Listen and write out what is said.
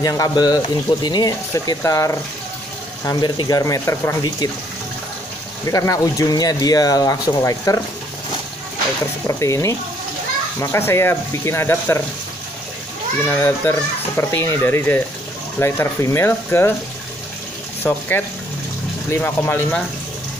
Yang kabel input ini sekitar hampir 3 meter kurang dikit. Tapi karena ujungnya dia langsung lighter seperti ini, maka saya bikin adapter seperti ini dari lighter female ke soket 5,5.